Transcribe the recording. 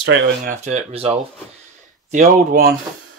Straight away I'm going to have to resolve. The old one.